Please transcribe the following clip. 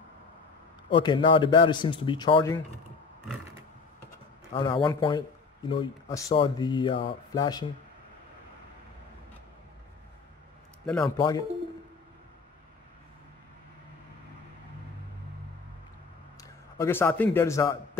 Okay, now the battery seems to be charging. I don't know, at one point, I saw the flashing. Let me unplug it. Okay, so I think there is a